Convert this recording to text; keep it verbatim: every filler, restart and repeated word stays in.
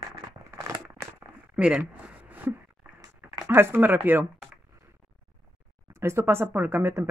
Miren, a esto me refiero. Esto pasa por el cambio de temperatura.